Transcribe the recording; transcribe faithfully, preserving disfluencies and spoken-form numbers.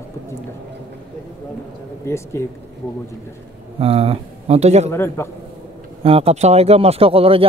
Дииллэр. Биэс киһи буолуо дииллэр. Онто дьэ Элбэх. Хапсаҕайга маска холоро.